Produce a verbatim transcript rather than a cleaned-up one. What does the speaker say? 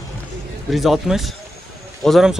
Bir yuz oltmish. Bozor ham.